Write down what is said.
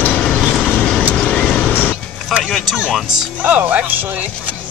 I thought you had two ones. Oh, actually.